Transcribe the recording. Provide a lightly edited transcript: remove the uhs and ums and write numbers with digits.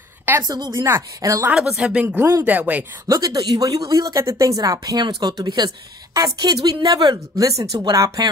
Absolutely not. And a lot of us have been groomed that way. Look at when we look at the things that our parents go through, because as kids, we never listen to what our parents